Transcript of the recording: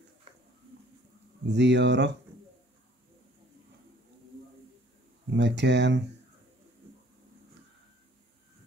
زيارة مكان.